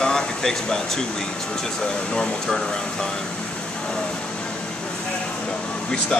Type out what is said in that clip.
Stock, it takes about 2 weeks, which is a normal turnaround time. We stock.